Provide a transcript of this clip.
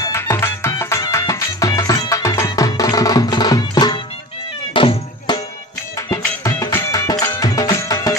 (no speech)